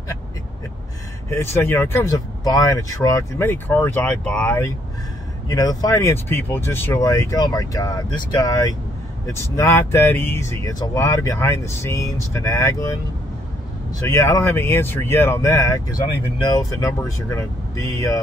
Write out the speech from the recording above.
It's like, you know, it comes to buying a truck. And many cars I buy, you know, the finance people just are like, oh my God, this guy, it's not that easy. It's a lot of behind the scenes finagling. So yeah, I don't have an answer yet on that because I don't even know if the numbers are going to be